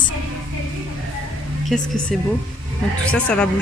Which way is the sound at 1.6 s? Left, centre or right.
Centre.